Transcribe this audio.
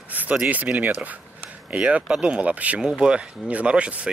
110 миллиметров. Я подумал, а почему бы не заморочиться?